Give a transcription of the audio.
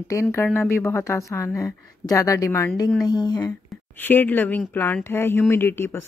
Maintain करना भी बहुत आसान है, ज़्यादा डिमांडिंग नहीं है। Shade loving plant है, ह्यूमिडिटी पसंद।